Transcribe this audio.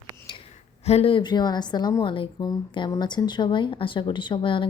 Hello everyone, আসসালামু আলাইকুম। কেমন আছেন সবাই? আশা করি সবাই অনেক।